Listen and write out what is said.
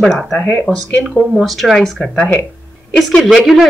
बढ़ाता है और स्किन को मॉइस्चराइज करता है। इसके रेगुलर